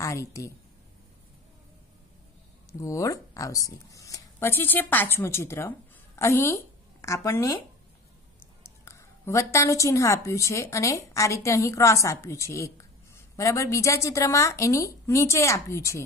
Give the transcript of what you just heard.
આ રીતે ગોળ આવશે. પછી છે પાંચમું ચિત્ર. અહીં આપણને વત્તાનું ચિહ્ન આપ્યું છે અને આ રીતે અહીં ક્રોસ આપ્યું છે એક, બરાબર. બીજા ચિત્રમાં એની નીચે આપ્યું છે.